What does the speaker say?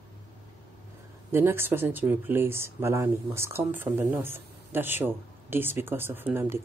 The next person to replace Malami must come from the north. That's sure. This because of Nnamdi.